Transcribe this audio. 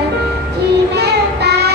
ที่เมตตา